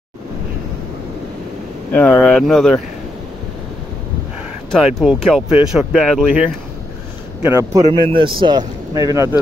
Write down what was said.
All right, another tide pool kelpfish hooked badly here. Gonna put him in this, maybe not